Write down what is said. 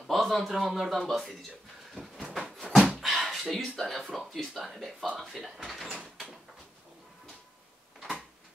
Bazı antrenmanlardan bahsedeceğim. İşte 100 tane front, 100 tane back falan filan.